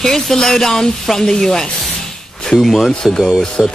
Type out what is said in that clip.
Here's the lowdown from the U.S. 2 months ago,